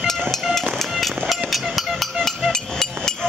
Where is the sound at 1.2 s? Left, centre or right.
Centre.